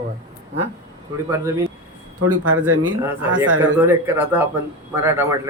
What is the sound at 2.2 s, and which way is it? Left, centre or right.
Speech, right.